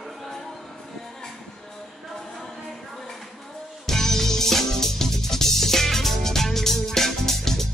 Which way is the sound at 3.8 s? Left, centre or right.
Centre.